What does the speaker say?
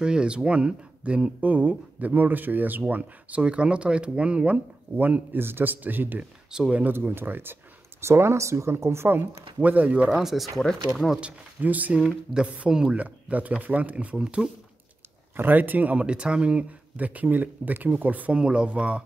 Here is 1, then O, the mole ratio is 1. So we cannot write 1, 1, 1 is just hidden. So we are not going to write. So learners, you can confirm whether your answer is correct or not using the formula that we have learned in Form 2, writing and determining the chemical formula of a